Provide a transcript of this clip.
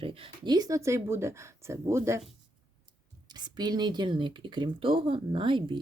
Дійсно, це буде спільний дільник. І крім того, найбільший.